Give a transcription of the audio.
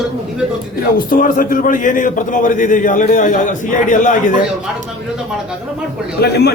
ನೀವೇ ತೋರಿಸಿದ್ದೀರಾ. ಈಗ ಉಸ್ತುವಾರಿ ಸಚಿವರ ಬಳಿ ಏನಿದೆ ಪ್ರಥಮ ವರದಿ ಇದೆ? ಈಗ ಆಲ್ರೆಡಿ CID ಎಲ್ಲ ಆಗಿದೆ. ಅವ್ರು ಮಾಡಕ್ ನಾವು ವಿರೋಧ ಮಾಡೋಕ್ಕಾಗಲ್ಲ, ಮಾಡ್ಕೊಳ್ಳಿ. ಅಲ್ಲ, ನಿಮ್ಮ.